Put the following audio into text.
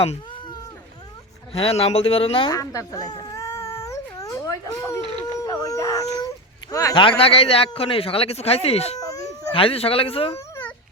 হ্যাঁ, নাম বলতে পারো না? থাক থাক, এই যে এক্ষুনি। সকালে কিছু খাইছিস? খাইছিস সকালে কিছু?